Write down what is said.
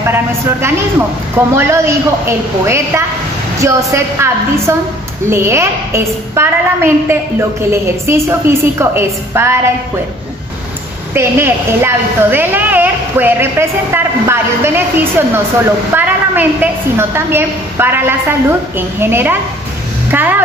Para nuestro organismo. Como lo dijo el poeta Joseph Addison, leer es para la mente lo que el ejercicio físico es para el cuerpo. Tener el hábito de leer puede representar varios beneficios, no solo para la mente, sino también para la salud en general. Cada